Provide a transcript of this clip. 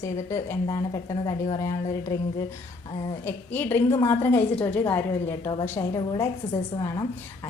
ചെയ്തിട്ട് എന്താണ് പെട്ടെന്ന് തടി കുറയാനുള്ളൊരു ഡ്രിങ്ക്. ഈ ഡ്രിങ്ക് മാത്രം കഴിച്ചിട്ട് ഒരു കാര്യമില്ല കേട്ടോ. പക്ഷേ അതിന്റെ കൂടെ എക്സസൈസ് വേണം.